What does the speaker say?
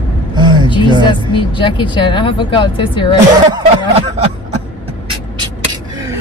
Oh, Jesus, me Jackie Chan. I have to call Tessie right now.